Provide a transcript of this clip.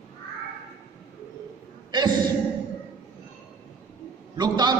इस लोकतांत्रिक।